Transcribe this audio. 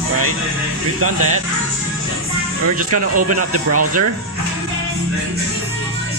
Right, we've done that. We're just gonna open up the browser.